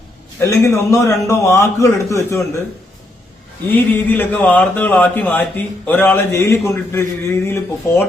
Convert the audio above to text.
അല്ലെങ്കിൽ ഒന്നോ രണ്ടോ വാക്കുകൾ എടുത്തു വെച്ചുകൊണ്ട് ഈ രീതിയിലൊക്കെ വാർത്തകളാക്കി മാറ്റി ഒരാളെ ജയിലിൽ കൊണ്ടിട്ട രീതിയിൽ ഫോട്ടോ.